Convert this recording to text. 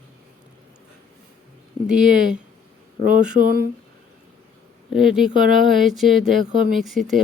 দিয়ে রসুন রেডি করা হয়েছে। দেখো মিক্সিতে।